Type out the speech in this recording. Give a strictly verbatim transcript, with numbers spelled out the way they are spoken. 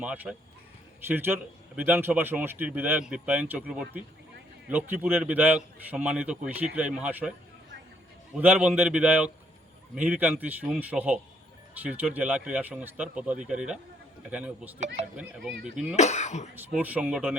মহাশয়, শিলচর বিধানসভা সমষ্টির বিধায়ক দীপায়ন চক্রবর্তী, লক্ষ্মীপুরের বিধায়ক সম্মানিত কৌশিক রায় মহাশয়, উধারবন্দের বিধায়ক মিহিরকান্তি সোম সহ শিলচর জেলা ক্রীড়া সংস্থার পদাধিকারীরা এখানে উপস্থিত থাকবেন এবং বিভিন্ন স্পোর্টস সংগঠনের।